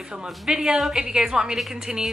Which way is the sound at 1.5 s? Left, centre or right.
Centre.